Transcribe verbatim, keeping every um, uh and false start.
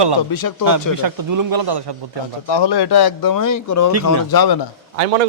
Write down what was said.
করলাম। হ্যাঁ, বিষাক্ত হচ্ছে এটা। বিষাক্ত জুলুম করলাম তাদের সাথে প্রতি আমরা। আচ্ছা, তাহলে এটা একদমই কোনোভাবে খাওয়ানো যাবে না। আমি মনে।